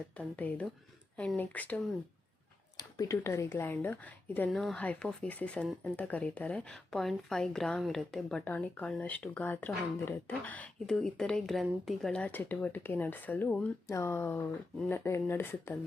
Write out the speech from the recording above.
ಅಂತೆ ಇದು. And next pituitary gland, ಇದನ್ನು ಹೈಪೋಫಿಸಿಸ್ ಅಂತ ಕರೀತಾರೆ. 0.5 ಗ್ರಾಮ್ ಇರುತ್ತೆ, ಬಟಾಣಿ ಕಾಳಿನಷ್ಟು ಗಾತ್ರ ಹೊಂದಿರುತ್ತೆ. ಇದು ಇತರೆ ಗ್ರಂಥಿಗಳ ಚಟುವಟಿಕೆ ನಡೆಸಲು ನಡೆಸುತ್ತಂತೆ.